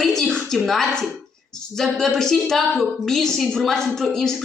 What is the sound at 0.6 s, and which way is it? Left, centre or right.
A woman's voice, centre.